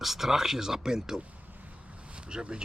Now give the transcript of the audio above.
Strach sie zapyntoł, że bydzie.